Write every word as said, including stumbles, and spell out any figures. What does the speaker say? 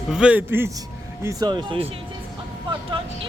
Wypić i co jeszcze? Posiedzieć, odpocząć i